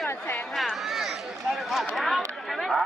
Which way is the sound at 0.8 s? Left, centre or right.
Centre.